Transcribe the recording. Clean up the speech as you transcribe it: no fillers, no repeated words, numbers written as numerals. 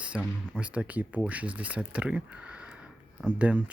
Ось такі по 63. Ден.